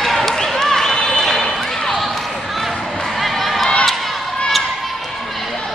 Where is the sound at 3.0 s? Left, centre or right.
Centre.